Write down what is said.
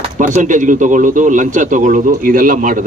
ಪರ್ಸೆಂಟೇಜ್ಗಳು ತಗೊಳ್ಳೋದು, ಲಂಚ ತಗೊಳ್ಳೋದು, ಇದೆಲ್ಲ ಮಾಡಿದ್ರೆ.